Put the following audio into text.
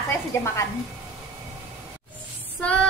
Saya saja makan. So,